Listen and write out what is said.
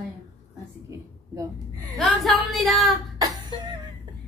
Ah, sige. Go. 감사합니다.